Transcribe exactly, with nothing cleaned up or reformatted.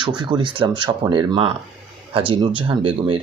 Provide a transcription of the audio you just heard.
শফিকুল ইসলাম স্বপনের মা হাজী নূরজাহান বেগমের।